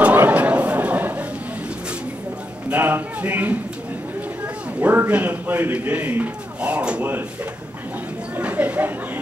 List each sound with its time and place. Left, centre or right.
0.0 s chatter: centre
2.7 s a man's voice: right
4.7 s a man's voice: right
8.4 s a man's voice: centre